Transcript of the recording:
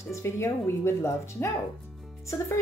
This video, we would love to know. So the first